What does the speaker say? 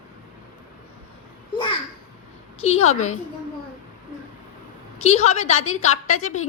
না। কি হবে? কি হবে? দাদির কাপটা যে ভেঙে।